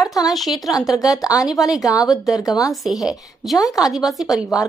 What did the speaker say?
थाना क्षेत्र अंतर्गत आने वाले गांव दरगवां से है, जहां एक आदिवासी परिवार।